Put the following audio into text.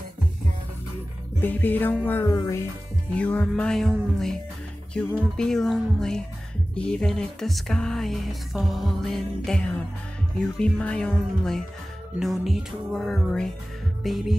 Baby, don't worry, you are my only. You won't be lonely, even if the sky is falling down. You be my only, no need to worry. Baby.